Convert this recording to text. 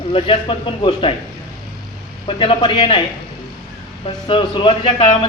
लज्जास्पद पण गोष्ट आहे, पण त्याला पर्याय नाही. पण सुरुवातीच्या काळामध्ये.